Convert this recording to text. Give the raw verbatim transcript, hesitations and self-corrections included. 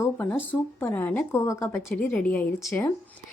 பண்ணால் சூப்பரான கோவக்காய் பச்சடி ரெடி ஆயிடுச்சு.